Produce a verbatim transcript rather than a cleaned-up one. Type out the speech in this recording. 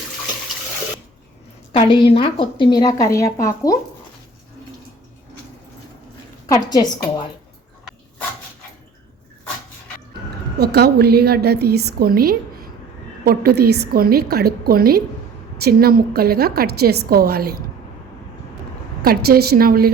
కడిగిన కొత్తిమీర, కరివేపాకు కట్ చేసుకోవాలి. ఒక ఉల్లిగడ్డ తీసుకొని పొట్టు తీసుకొని కడుక్కొని చిన్న ముక్కలుగా కట్ చేసుకోవాలి. కట్ చేసిన ఉల్లిగడ్డ.